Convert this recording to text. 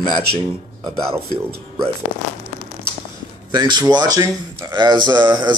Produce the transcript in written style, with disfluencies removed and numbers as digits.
Matching a battlefield rifle. Thanks for watching. As